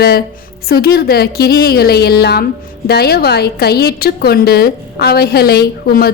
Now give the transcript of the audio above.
சுகிர்த கிரியைகளை எல்லாம் தயவாய் கையேற்றுக் கொண்டு அவைகளை உமது.